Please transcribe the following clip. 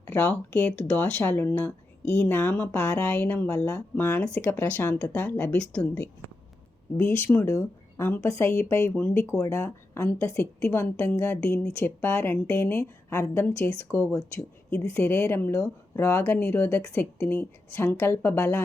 రాహుకేతు దోషాలున్న ఈ నామ పారాయణం వల్ల మానసిక ప్రశాంతత లభిస్తుంది. భీష్ముడు అంపశయ్యపై ఉండి కూడా అంత శక్తివంతంగా దీన్ని చెప్పారంటేనే అర్థం చేసుకోవచ్చు. ఇది శరీరంలో రోగనిరోధక శక్తిని, సంకల్ప బలాన్ని.